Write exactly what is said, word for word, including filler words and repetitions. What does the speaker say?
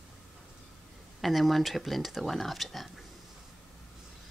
and then one treble into the one after that.